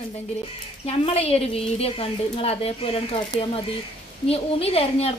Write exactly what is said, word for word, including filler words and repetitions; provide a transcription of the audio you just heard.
ഉണ്ടെങ്കിൽ നമ്മളെ ഈ ഒരു വീഡിയോ കണ്ട് നിങ്ങൾ അതേപോലെ കാട്ടിയാൽ മതി. ഇനി ഉമി തിരഞ്ഞെടുക്കും.